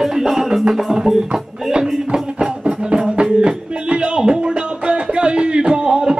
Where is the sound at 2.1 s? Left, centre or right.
Right.